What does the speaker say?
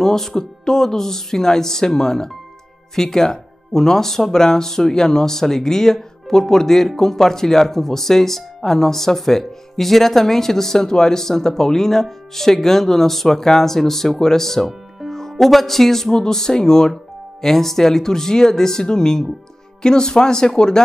Conosco todos os finais de semana. Fica o nosso abraço e a nossa alegria por poder compartilhar com vocês a nossa fé. E diretamente do Santuário Santa Paulina, chegando na sua casa e no seu coração. O batismo do Senhor, esta é a liturgia desse domingo, que nos faz recordar